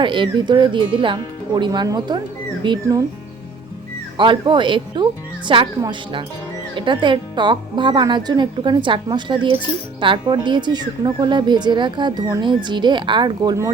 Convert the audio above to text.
এর ভিতরে দিয়ে দিলাম পরিমাণ মতন বিট নুন, অল্প একটু চাট মশলা। এটাতে টক ভাব আনার জন্য একটুখানি চাট মশলা দিয়েছি। তারপর দিয়েছি শুকনো খোলা ভেজে রাখা ধনে, জিরে আর গোলমরিচ।